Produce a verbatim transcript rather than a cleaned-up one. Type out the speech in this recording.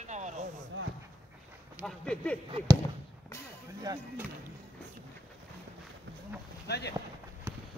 А, бей, бей, бей, конечно. Сзади.